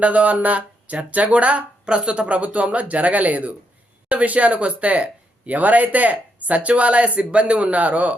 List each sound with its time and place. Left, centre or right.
0.0 s speech: right